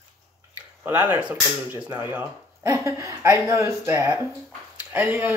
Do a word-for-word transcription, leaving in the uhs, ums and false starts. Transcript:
Well, I learned something new just now, y'all. I noticed that. Any other